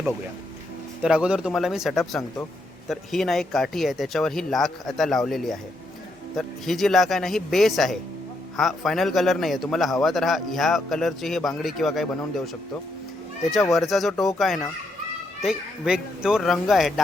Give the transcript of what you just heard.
बघूया. तर अगोदर तुम्हाला मी सेटअप सांगतो. तर ही ना एक काठी आहे, त्याच्यावर ही लाख आता लावलेली आहे. तर ही जी लाख आहे ना, ही बेस आहे, हा फायनल कलर नाही आहे. तुम्हाला हवा तर हा ह्या कलरची ही बांगडी किंवा काही बनवून देऊ शकतो. त्याच्या वरचा जो टोक आहे ना, ते तो रंग आहे.